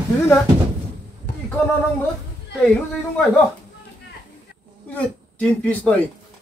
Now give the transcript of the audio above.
Ni ne. I ka na nang de. Tei lu ze lung gai da. Ze tin piece nai.